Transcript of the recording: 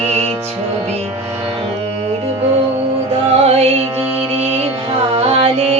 ছবি পূর্ব উদয়গিরি ভালে।